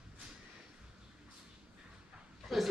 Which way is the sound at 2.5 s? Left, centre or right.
Centre.